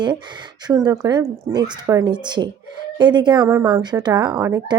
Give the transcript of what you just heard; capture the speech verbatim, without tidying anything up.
সুন্দর করে মিক্সড করে নিচ্ছি। এদিকে আমার মাংসটা অনেকটা।